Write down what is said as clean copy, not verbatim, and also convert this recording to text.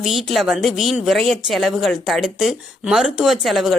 வீட்டில் வந்து வீண் விரய செலவுகள் தடுத்து மருத்துவ செலவுகள்.